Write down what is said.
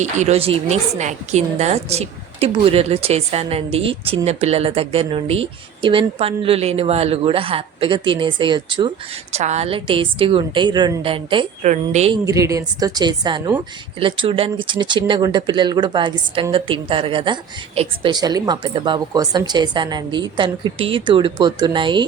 ఈరోజు evening snack కింద చిట్టి బూరెలు చేశానండి. చిన్న పిల్లల దగ్గర నుండి ఈవెన్ పండ్లు లేని వాళ్ళు కూడా హ్యాపీగా తినేసేయచ్చు. చాలా టేస్టీగా ఉంటాయి. రెండంటే రెండే ఇంగ్రీడియంట్స్తో చేశాను. ఇలా చూడడానికి చిన్న చిన్నగా ఉంటే పిల్లలు కూడా బాగా ఇష్టంగా తింటారు కదా. ఎస్పెషల్లీ మా పెద్ద బాబు కోసం చేశానండి. తనకి టీ తూడిపోతున్నాయి.